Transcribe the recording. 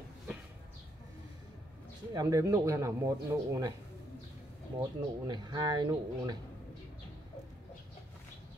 Em đếm nụ xem nào, một nụ này, một nụ này, hai nụ này.